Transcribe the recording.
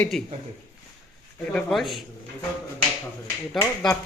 এটি এটার বয়স? এটাও দাঁত।